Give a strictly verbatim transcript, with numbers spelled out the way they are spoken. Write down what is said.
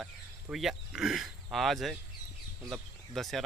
तो भैया आज है मतलब दशहरा।